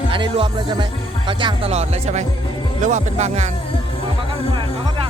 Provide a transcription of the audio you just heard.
อันนี้รวมเลยใช่ไหมเขาจ้างตลอดเลยใช่ไหมหรือว่าเป็นบางงาน มันก็เขาจ้าง